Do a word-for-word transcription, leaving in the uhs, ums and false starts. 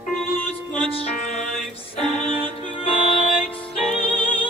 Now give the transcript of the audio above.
Whose broad stripes and bright stars.